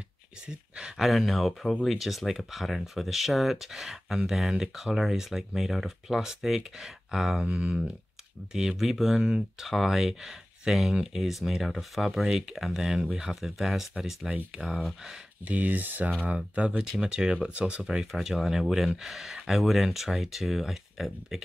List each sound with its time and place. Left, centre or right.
0.5 s speech: centre
0.9 s speech: centre
7.4 s speech: centre
15.4 s speech: right
16.2 s speech: right
16.9 s speech: centre
17.8 s speech: centre